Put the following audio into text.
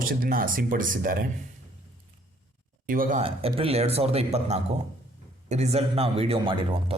ಔಷಧಿನ ಸಿಂಪಡಿಸಿದ್ದಾರೆ. ಇವಾಗ April 2024 ರಿಸಲ್ಟ್ನ video ಮಾಡಿರುವಂಥದ್ದು.